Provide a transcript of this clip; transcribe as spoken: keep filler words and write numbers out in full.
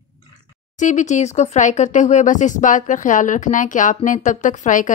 किसी भी चीज़ को फ्राई करते हुए बस इस बात का ख्याल रखना है कि आपने तब तक फ्राई कर।